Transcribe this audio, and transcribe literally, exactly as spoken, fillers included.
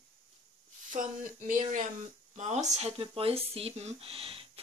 Von Miriam Maus, Help Me Boy sieben.